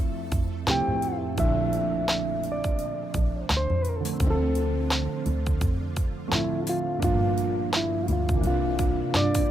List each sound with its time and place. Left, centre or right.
0.6 s music: centre
6.3 s music: centre
8.3 s music: centre